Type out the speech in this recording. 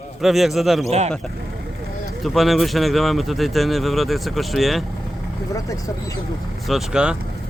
Prawie jak za darmo. Tak. Tu pana Gosia nagrywamy tutaj ten wywrotek, co kosztuje? Wywrotek 150 zł. Sroczka.